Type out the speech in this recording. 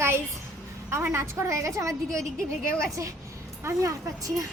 Guys আমার নাচ করা হয়ে গেছে, আমার দিদি ওই দিক দিয়ে ভেগেও গেছে, আমি আর পাচ্ছি না।